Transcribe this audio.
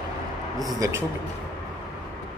This is the tubing.